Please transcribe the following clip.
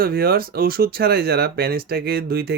viewers, ওষুধ ছাড়াই যারা প্যানিসটাকে 2 থেকে